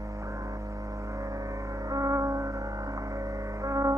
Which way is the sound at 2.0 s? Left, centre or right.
Right.